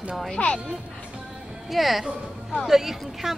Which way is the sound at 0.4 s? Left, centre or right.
Left.